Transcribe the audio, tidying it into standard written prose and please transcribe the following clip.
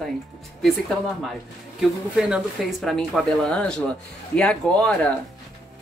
Pensei que tava no armário. Que o Gugu Fernando fez pra mim com a Bela Ângela. E agora...